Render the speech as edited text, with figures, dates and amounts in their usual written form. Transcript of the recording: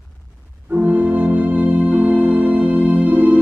(no speech)